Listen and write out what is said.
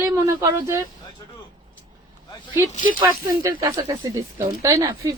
মনে করো যে 50%-এর কাছাকাছি ডিসকাউন্ট, তাই না?